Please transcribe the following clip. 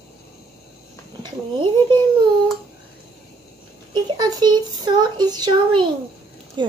A little bit more. You can see it's showing. Yeah.